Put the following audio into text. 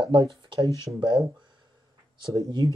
Notification bell so that you